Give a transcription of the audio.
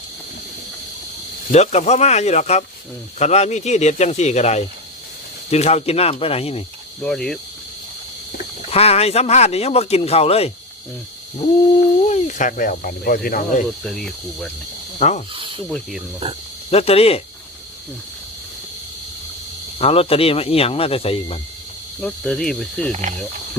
เด็กกับพ่อมาอยู่หรอกครับ คันว่ามีที่เด็ดจังสี่ก็ได้กินข้าวกินน้ำไปไหนที่นี่ บ่ดี ถ้าให้สัมภาษณ์นี่ยังบ่กินข้าวเลย อืม อุ้ยคักแล้วบัดนี้พ่อพี่น้องเลย ลอตเตอรี่กูบัดนี้ เอ้า คือบ่เห็นเนาะ ลอตเตอรี่เอาลอตเตอรี่มาอีหยังมาแต่ใส่อีกบัด ลอตเตอรี่ไปซื้อนี่เนาะ